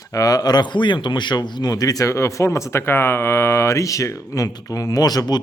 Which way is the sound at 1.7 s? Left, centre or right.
Left.